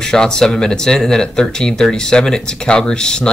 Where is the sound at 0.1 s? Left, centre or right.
Centre.